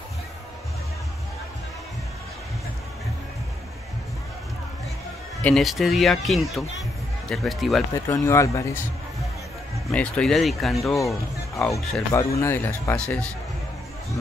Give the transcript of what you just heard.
En este día quinto del Festival Petronio Álvarez me estoy dedicando a observar una de las fases